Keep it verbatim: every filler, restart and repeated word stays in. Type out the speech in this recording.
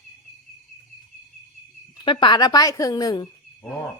ไปปาดเอาไปครึ่งหนึ่ง โอ้